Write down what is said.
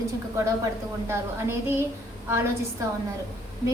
ఇంకా గొడవ పడుతూ ఉంటారు అనేది ఆలోచిస్తూ ఉన్నారు.